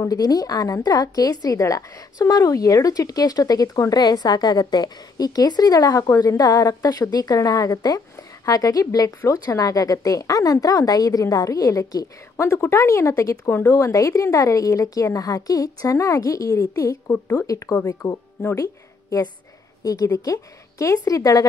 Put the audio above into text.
ಕೊಂಡಿದ್ದೀನಿ. ಆ ನಂತರ ಕೇಸರಿ ದಳ ಸುಮಾರು 2 ಚಿಟಿಕೆಯಷ್ಟು ತೆಗೆದುಕೊಂಡ್ರೆ ಸಾಕಾಗತ್ತೆ. ಈ ಕೇಸರಿ ದಳ ಹಾಕೋದ್ರಿಂದ ರಕ್ತ ಶುದ್ಧೀಕರಣ ಆಗುತ್ತೆ, ಹಾಗಾಗಿ ಬ್ಲಡ್ ಫ್ಲೋ ಚೆನ್ನಾಗಾಗತ್ತೆ. ಆ ನಂತರ ಒಂದು 5ರಿಂದ 6 ಏಲಕ್ಕಿ, ಒಂದು ಕುಟಾಣಿಯನ್ನು ತೆಗೆದುಕೊಂಡು ಒಂದು 5ರಿಂದ 6 ಏಲಕ್ಕಿಯನ್ನು ಹಾಕಿ ಚೆನ್ನಾಗಿ ಈ ರೀತಿ ಕುಟ್ಟು ಇಟ್ಕೋಬೇಕು. ನೋಡಿ, ಎಸ್, ಈಗಿದಕ್ಕೆ ಕೇಸರಿ ದಳಗಳ.